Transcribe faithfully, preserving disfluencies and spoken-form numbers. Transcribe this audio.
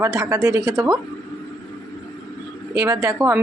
আবার ঢাকা দিয়ে রেখে দেবো। এবার দেখো আমি।